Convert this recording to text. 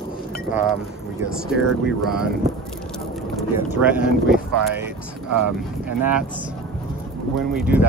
We get scared, we run. We get threatened, we fight. And that's when we do that.